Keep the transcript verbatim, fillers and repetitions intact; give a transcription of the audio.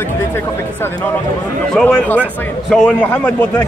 They take off the kisa, they no longer So when, when, so when Muhammad put the